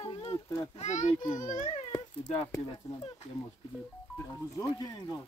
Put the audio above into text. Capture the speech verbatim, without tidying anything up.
بود طرفی زندگی کنیم. یه دفعه مثلا یه مشکلی. بزرگ انگار.